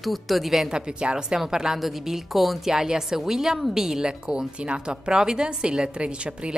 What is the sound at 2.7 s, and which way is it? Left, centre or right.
Speech, centre.